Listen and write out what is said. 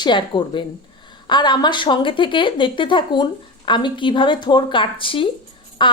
Share করবেন। আর আমার সঙ্গে থেকে দেখতে থাকুন আমি কিভাবে থোড় কাটছি।